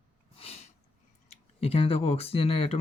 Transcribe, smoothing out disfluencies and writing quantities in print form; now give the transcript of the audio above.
এখানে দেখো অক্সিজেনের অ্যাটম।